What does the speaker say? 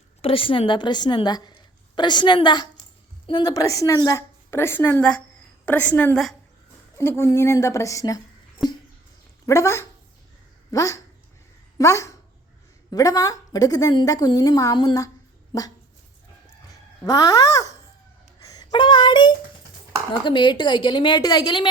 പ്രശ്നം എന്താ? പ്രശ്നം എന്താ? പ്രശ്നം എന്താ? എന്താ പ്രശ്നം? എന്താ പ്രശ്നം? എന്താ പ്രശ്നം? എന്താ എന്റെ കുഞ്ഞിനെന്താ പ്രശ്നം? ഇവിടെ വാ, വാ, വാ, ഇവിടെ വാ. ഇവിടേക്ക് ഇതെന്താ കുഞ്ഞിന് മാമുന്ന? വാ വാ, ഇവിടെ വാടി. നോക്ക്, മേട്ട് കഴിക്കല്ലേ, മേട്ട് കഴിക്കല്ലേ.